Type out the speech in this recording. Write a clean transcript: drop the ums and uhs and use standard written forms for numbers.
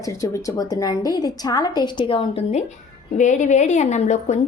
చూపించబోతున్నా అండి. ఇది చాలా టేస్టీగా ఉంటుంది. వేడి వేడి అన్నంలో కొంచెం.